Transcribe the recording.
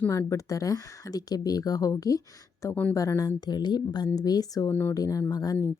ಮಾಡಿಬಿಡ್ತಾರೆ. ಅದಕ್ಕೆ ಬೇಗ ಹೋಗಿ ತೊಗೊಂಡು ಬರೋಣ ಅಂಥೇಳಿ ಬಂದ್ವಿ. ಸೊ ನೋಡಿ, ನನ್ನ ಮಗ.